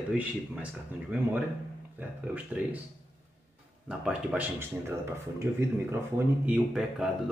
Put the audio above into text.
Dois chips mais cartão de memória, certo? É os três. Na parte de baixo a gente tem entrada para fone de ouvido, microfone e o pecado do